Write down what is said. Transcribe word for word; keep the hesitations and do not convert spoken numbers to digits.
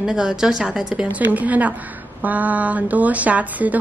那个遮瑕在这边，所以你可以看到，哇，很多瑕疵都。